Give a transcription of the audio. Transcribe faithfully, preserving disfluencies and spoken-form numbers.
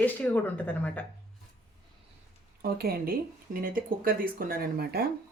టేస్టీగా కూడా ఉంటుంది అనమాట. ఓకే అండి, నేనైతే కుక్కర్ తీసుకున్నాను అనమాట.